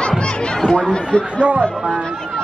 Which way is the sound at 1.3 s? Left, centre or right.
Right.